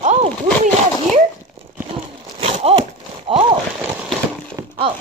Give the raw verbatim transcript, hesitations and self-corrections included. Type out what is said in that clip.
Oh, who do we have here? Oh, oh, oh.